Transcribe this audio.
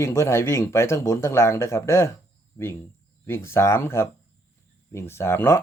วิ่งเพิ่นให้วิ่งไปทั้งบนทั้งล่างเด้อครับเด้อ วิ่ง 3 ครับ วิ่ง 3 เนาะ